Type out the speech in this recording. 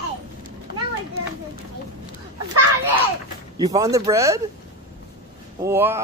Now we're going to taste. I found it! You found the bread? Wow.